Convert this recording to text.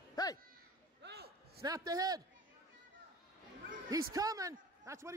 Hey! Snap the head. He's coming. That's what